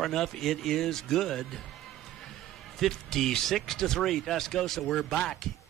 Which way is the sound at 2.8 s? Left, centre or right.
Centre.